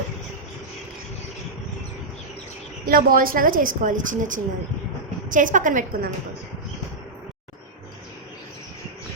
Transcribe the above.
ఇలా బాల్స్ లాగా చేసుకోవాలి, చిన్న చిన్నవి చేసి పక్కన పెట్టుకుందాం ఇప్పుడు.